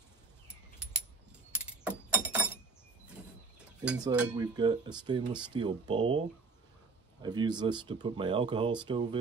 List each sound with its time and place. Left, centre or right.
0.5 s a sound: centre
1.5 s keys jangling: centre
3.1 s cutlery: centre
7.2 s speech: centre